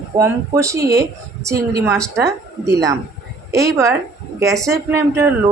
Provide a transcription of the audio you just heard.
কম কষিয়ে চিংড়ি মাছটা দিলাম। এইবার গ্যাসের ফ্লেমটা লো।